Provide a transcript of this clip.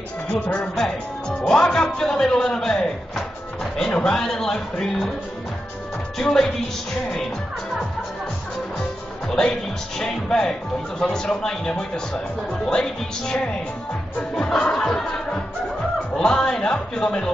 You turn back. Walk up to the middle and back. And right and left through. Two ladies chain. Ladies chain back. Oni to vzadu srovnají, nebojte se. Ladies chain. Line up to the middle.